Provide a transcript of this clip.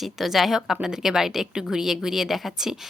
তো যাই হোক, আপনাদেরকে বাড়িটা একটু ঘুরিয়ে ঘুরিয়ে দেখাচ্ছি।